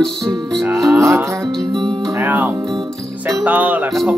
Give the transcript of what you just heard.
Đó. Thấy không? Center là nó không.